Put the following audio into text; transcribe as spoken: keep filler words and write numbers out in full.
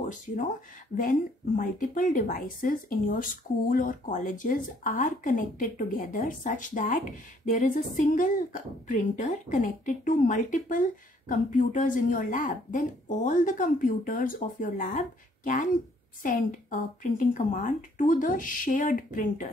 You know, when multiple devices in your school or colleges are connected together such that there is a single printer connected to multiple computers in your lab, then all the computers of your lab can send a printing command to the shared printer.